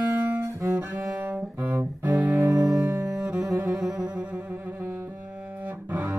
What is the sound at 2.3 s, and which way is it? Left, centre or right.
Music, right.